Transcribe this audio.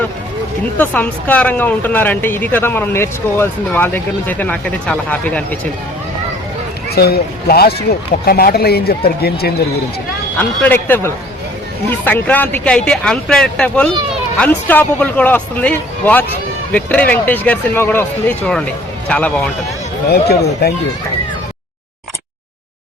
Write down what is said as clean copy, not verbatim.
ఇంత సంస్కారంగా ఉంటున్నారంటే ఇది కదా మనం నేర్చుకోవాల్సింది వాళ్ళ దగ్గర నుంచి. అయితే నాకైతే చాలా హ్యాపీగా అనిపించింది. సో లాస్ట్ ఒక్క మాటలో ఏం చెప్తారు గేమ్ చేంజర్ గురించి? అన్ప్రెడిక్టబుల్. ఈ సంక్రాంతికి అయితే అన్ప్రెడిక్టబుల్, అన్స్టాపబుల్ కూడా వస్తుంది. వాచ్. విక్టరీ వెంకటేష్ గారి సినిమా కూడా వస్తుంది, చూడండి, చాలా బాగుంటుంది. Okay, thank you.